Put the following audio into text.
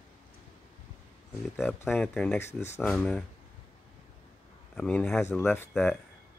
Look at that planet there next to the sun, man. I mean, it hasn't left that.